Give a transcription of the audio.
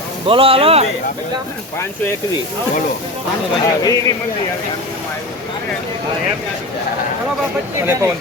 બોલો, હાલો. 521 બોલો.